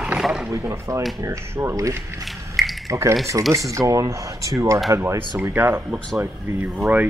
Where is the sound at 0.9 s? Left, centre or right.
Right.